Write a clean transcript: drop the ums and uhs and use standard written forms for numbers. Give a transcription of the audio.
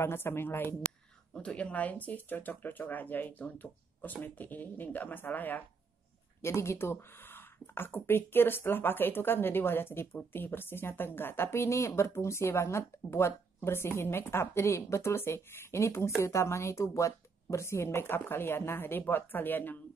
Banget sama yang lain. Untuk yang lain sih cocok-cocok aja itu untuk kosmetik ini nggak masalah ya. Jadi gitu. Aku pikir setelah pakai itu kan jadi wajah jadi putih bersihnya, enggak. Tapi ini berfungsi banget buat bersihin make up. Jadi betul sih, ini fungsi utamanya itu buat bersihin make up kalian. Nah, jadi buat kalian yang